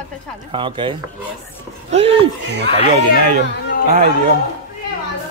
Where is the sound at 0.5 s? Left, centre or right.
Centre.